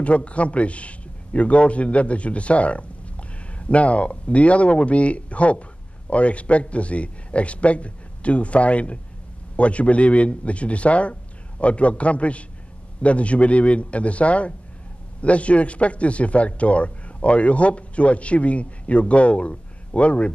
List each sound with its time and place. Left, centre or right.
0.0 s a man's voice: left